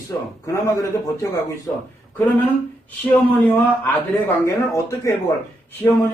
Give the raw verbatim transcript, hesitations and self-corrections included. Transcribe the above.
있어. 그나마 그래도 버텨가고 있어. 그러면 시어머니와 아들의 관계는 어떻게 회복할? 시어머니.